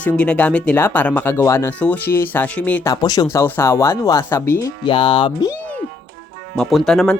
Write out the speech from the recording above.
Yung ginagamit nila para makagawa ng sushi, sashimi, tapos yung sausawan, wasabi, yummy! Mapunta naman.